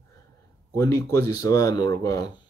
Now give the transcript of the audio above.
Uko niko zisobanurwa.